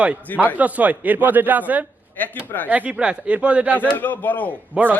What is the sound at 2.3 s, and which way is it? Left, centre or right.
Speech, left.